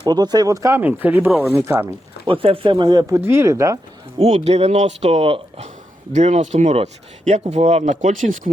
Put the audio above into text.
От оцей от камінь, калібрований камінь, оце все моє подвір'я, да, у 90-му році. Я купував на Кольчинському.